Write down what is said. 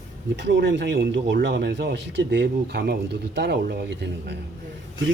이제 프로그램상의 온도가 올라가면서 실제 내부 가마 온도도 따라 올라가게 되는 거예요. 그리고